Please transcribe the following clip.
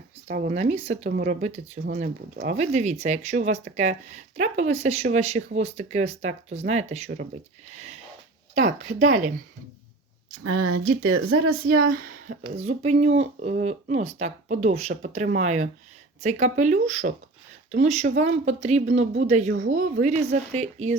Стало на місце, тому робити цього не буду. А ви дивіться, якщо у вас таке трапилося, що ваші хвостики ось так, то знаєте, що робити. Так, далі. Діти, зараз я зупиню, ну, ось так, подовше потримаю цей капелюшок, тому що вам потрібно буде його вирізати із.